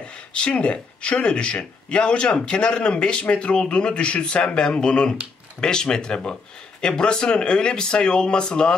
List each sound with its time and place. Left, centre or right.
0.3 s speech: left